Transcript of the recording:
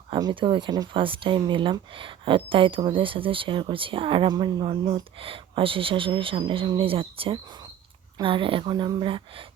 আমি তো এখানে ফার্স্ট টাইম এলাম, আর তাই তোমাদের সাথে শেয়ার করছি। আর আমার ননদ মাসি শাশুড়ির সামনে সামনে যাচ্ছে। আর এখন আমরা।